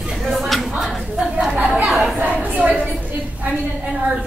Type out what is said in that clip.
They're the ones who hunt. Yeah, exactly. So I mean, and our